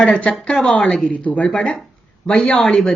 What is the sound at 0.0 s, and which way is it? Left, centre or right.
Speech, left.